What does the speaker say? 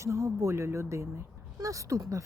Болю людини. Наступна.